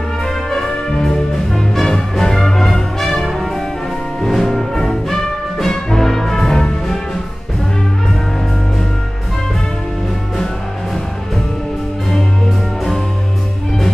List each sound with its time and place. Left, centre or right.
0.5 s brass instrument: centre
1.0 s music: centre